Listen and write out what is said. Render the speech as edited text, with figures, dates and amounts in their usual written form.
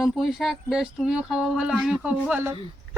পুঁই শাক বেশ, তুমিও খাবো ভালো, আমিও খাবো ভালো।